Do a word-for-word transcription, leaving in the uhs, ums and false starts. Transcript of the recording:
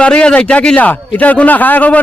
বাড়িয়ে যাইতা কিলা, এটার কোনো খায় খবর।